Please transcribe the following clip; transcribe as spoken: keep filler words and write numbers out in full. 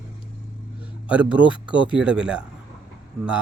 ഒരു ബ്രൂ കോഫിയുടെ വില.